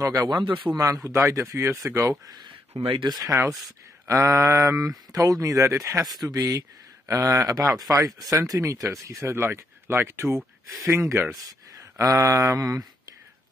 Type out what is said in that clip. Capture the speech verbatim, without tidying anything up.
Noga, wonderful man who died a few years ago, who made this house, um, told me that it has to be uh, about five centimeters. He said like like two fingers. Um,